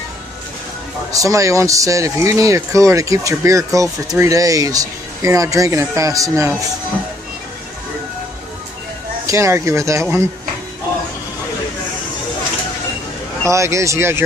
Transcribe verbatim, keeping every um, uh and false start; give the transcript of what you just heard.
Somebody once said, if you need a cooler to keep your beer cold for three days, you're not drinking it fast enough. Can't argue with that one. I guess you got your